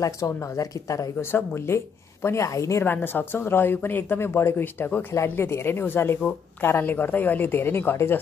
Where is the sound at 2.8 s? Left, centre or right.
Left.